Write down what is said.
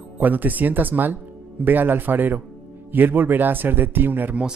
Cuando te sientas mal, ve al alfarero, y él volverá a hacer de ti una hermosa.